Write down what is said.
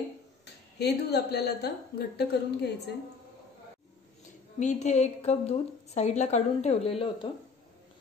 हे दूध आपल्याला आता घट्ट करून घ्यायचं आहे. मी इथे 1 कप दूध साईडला काढून ठेवलेलं होतं.